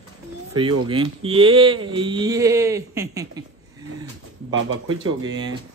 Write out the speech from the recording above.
Free हो गए। ये बाबा खुश हो गए हैं।